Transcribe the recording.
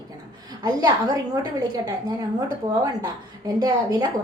അല്ല, അവർ ഇങ്ങോട്ട് വിളിക്കട്ടെ, ഞാൻ അങ്ങോട്ട് പോവണ്ട, എന്റെ വില.